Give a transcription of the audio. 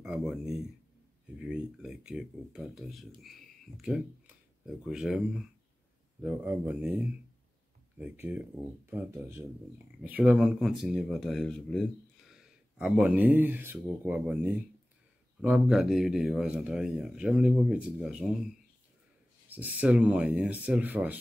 Abòne, epi like ou pataje. Ok? Lè ke ou j'aime, lè ou abòne, lè ke ou pataje l pou nou. Mesye dam, ann kontinye pataje l, souple. Abòne, si w poko abòne. Pandan w ap gade videyo a, zantray, j'aime li pou pitit gason. Se sèl mwayen, sèl fason.